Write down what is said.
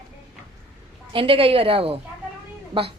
എന്റെ കൈ വരാവോ? ബാ.